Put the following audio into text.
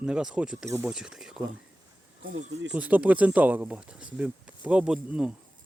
Не раз хочуть робочих таких коней. Комусь до лісу. Тут 100% робота. Собі пробу, ну,